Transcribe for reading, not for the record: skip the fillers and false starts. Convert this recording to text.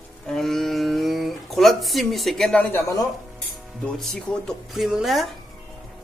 30 second-rangni ja·mano do·chiko dokprimingna.